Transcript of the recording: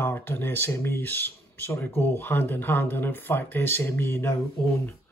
And SMEs sort of go hand in hand, and in fact SME now own